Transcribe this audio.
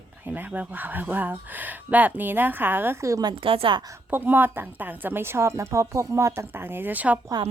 เห็นไหมแวววาวแวววาวแบบนี้นะคะก็คือมันก็จะพวกมอดต่างๆ จะไม่ชอบนะเพราะพวกมอดต่างๆเนี่ยจะชอบความ